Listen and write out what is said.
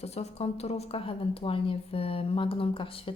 To co w konturówkach, ewentualnie w magnumkach.